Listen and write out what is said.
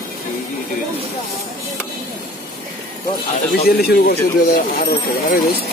Officially শুরু করছে 2018 থেকে, না রে দোস্ত?